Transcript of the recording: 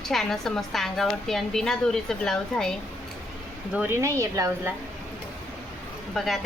छान असं मस्त अंगावरती आणि बिना दोरीचं ब्लाऊज आहे, दोरी नाही आहे ब्लाऊजला. बघा आता.